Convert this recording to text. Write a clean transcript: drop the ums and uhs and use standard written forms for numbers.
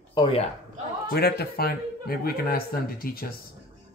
Oh yeah. We'd have to find... Maybe we can ask them to teach us.